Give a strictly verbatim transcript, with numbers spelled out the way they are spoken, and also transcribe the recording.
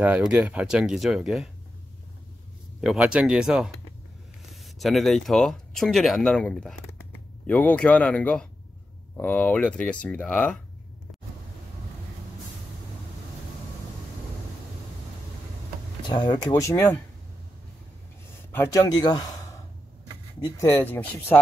자, 요게 발전기죠. 요게 요 발전기에서 generator 충전이 안 나는 겁니다. 요거 교환하는 거 어, 올려드리겠습니다. 자, 이렇게 보시면 발전기가 밑에 지금 십사.